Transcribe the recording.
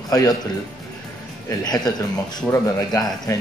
بنخيط الحتت المكسورة، بنرجعها تاني.